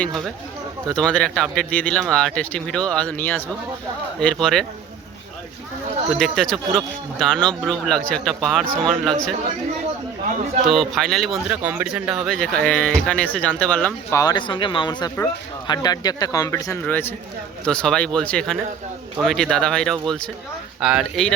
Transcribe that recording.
হবে। তো তোমাদের একটা আপডেট দিয়ে দিলাম, আর টেস্টিং ভিডিও নিয়ে আসবো এরপরে। তো দেখতে পাচ্ছ পুরো দানব রূপ লাগছে, একটা পাহাড় সমান লাগছে। তো ফাইনালি বন্ধুরা কম্পিটিশানটা হবে, এখানে এসে জানতে পারলাম পাওয়ারের সঙ্গে মা মনসা প্রো হাড্ডাহাড্ডি একটা কম্পিটিশান রয়েছে। তো সবাই বলছে, এখানে কমিটির দাদাভাইরাও বলছে। আর এই।